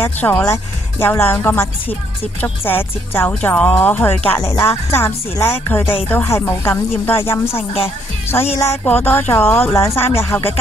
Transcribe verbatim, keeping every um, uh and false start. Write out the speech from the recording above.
一座呢，有兩個密切接觸者接走咗去隔離啦。暫時呢，佢哋都係冇感染，都係陰性嘅。所以呢，過多咗兩三日後嘅。